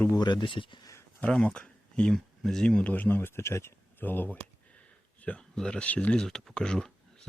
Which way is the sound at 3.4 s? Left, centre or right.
Left.